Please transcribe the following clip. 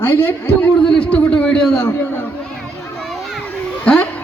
അതിലേറ്റവും കൂടുതൽ ഇഷ്ടപ്പെട്ട വീഡിയോ ഏതാ?